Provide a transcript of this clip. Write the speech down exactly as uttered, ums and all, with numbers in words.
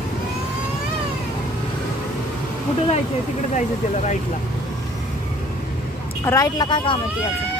कुठे जायचंय? तिकडे जायचं त्याला राईटला. राईटला काय काम आहे याचं?